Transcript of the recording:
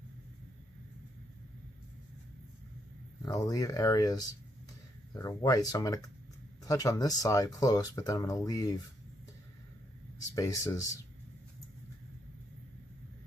And I'll leave areas that are white. So I'm going to touch on this side close, but then I'm going to leave spaces.